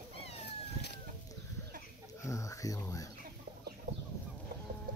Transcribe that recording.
Ах, ё.